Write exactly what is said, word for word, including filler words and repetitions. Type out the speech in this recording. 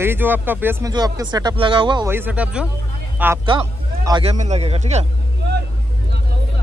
यही जो आपका बेस में जो आपके सेटअप लगा हुआ वही सेटअप जो आपका आगे में लगेगा, ठीक है।